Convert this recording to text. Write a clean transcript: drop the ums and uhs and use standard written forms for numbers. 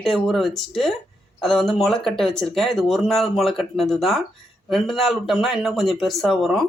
ஊற வச்சுட்டு அதை வந்து முளைக்கட்ட வச்சுருக்கேன். இது ஒரு நாள் முளை கட்டினது தான். 2 நாள் விட்டோம்னா இன்னும் கொஞ்சம் பெருசாக வரும்.